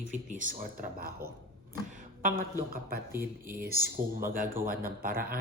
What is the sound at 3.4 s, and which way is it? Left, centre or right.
Speech, right.